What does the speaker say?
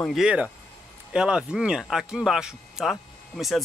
Mangueira, ela vinha aqui embaixo, tá? Comecei a